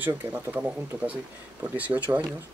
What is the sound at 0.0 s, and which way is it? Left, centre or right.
Speech, right.